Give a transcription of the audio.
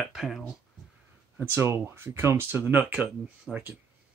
Panel. And so if it comes to the nut cutting, I can